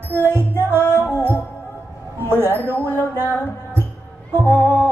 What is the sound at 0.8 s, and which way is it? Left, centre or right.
Music, left.